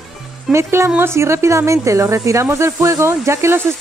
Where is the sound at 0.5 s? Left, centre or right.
Right.